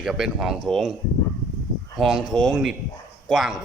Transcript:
ก็เป็นห้องโถง ห้องโถงนี่กว้าง